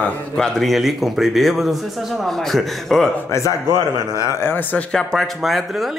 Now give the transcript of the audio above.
Quadrinho ali, comprei bêbado. Sensacional, Mike. Ô, mas agora, mano, essa acho que é a parte mais adrenalina.